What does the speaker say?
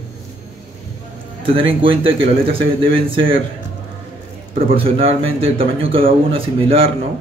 Tener en cuenta que las letras deben ser proporcionalmente el tamaño cada una similar, ¿no?